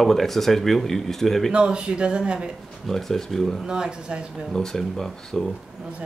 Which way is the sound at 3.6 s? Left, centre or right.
Centre.